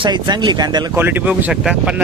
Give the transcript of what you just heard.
Size चांगली कांद्याला, quality बघू शकता. 50.